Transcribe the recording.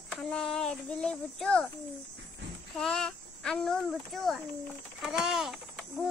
Hane erbili buccho. Te annun buccho. Tare.